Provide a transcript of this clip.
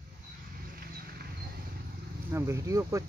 না, ভিডিও করছি।